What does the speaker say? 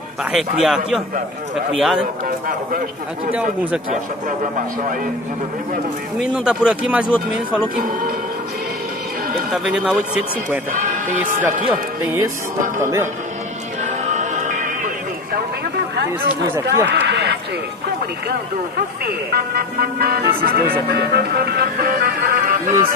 Pra recriar aqui, ó. Pra criar, né? Aqui tem alguns aqui, ó. O menino não tá por aqui, mas o outro menino falou que ele tá vendendo a 850. Tem esses aqui, ó. Tem esses aqui também, ó. Tem esses dois aqui, ó. Comunicando você. Esses dois aqui, ó. E esse.